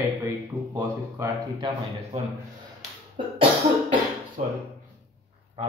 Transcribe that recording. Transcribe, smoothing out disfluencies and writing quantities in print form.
By 2 cos square theta minus 1। Sorry.